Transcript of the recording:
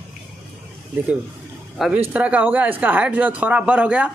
देखिए अब इस तरह का हो गया, इसका हाइट जो है थोड़ा बढ़ हो गया।